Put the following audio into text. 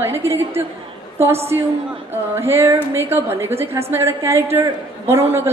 होइन, किनकि त्यो costume, hair, makeup भनेको चाहिँ खासमा एउटा क्यारेक्टर बनाउनको।